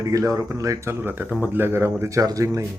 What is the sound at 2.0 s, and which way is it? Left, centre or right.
Speech, right.